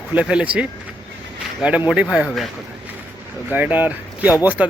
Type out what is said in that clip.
খুলে ফেলেছি, গাড়িটা মডিফাই হবে এক কথায়। তো গাড়িটার কি অবস্থা।